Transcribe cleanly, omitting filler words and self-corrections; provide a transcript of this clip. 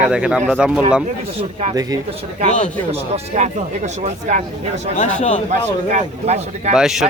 দেখেন আমরা দাম বললাম, দেখি 2200।